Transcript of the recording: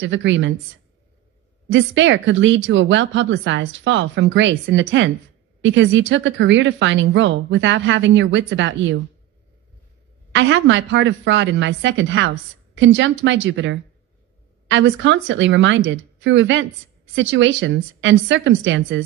Agreements. Despair could lead to a well-publicized fall from grace in the 10th, because you took a career-defining role without having your wits about you. I have my part of fraud in my second house, conjunct my Jupiter. I was constantly reminded, through events, situations, and circumstances,